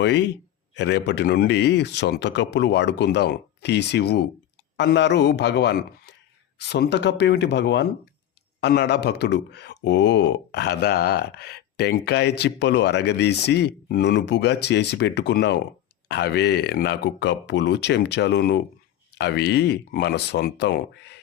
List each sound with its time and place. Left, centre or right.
0.0 s speech: left